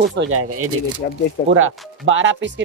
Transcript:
खुश हो जाएगा। ये देखिए आप देख सकते पूरा 12 पीस की।